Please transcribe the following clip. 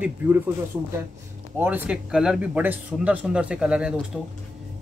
Beautiful सा suit है और इसके कलर भी बड़े सुंदर सुंदर से कलर हैं दोस्तों।